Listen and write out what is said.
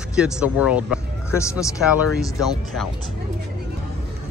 Kids the world, but Christmas calories don't count.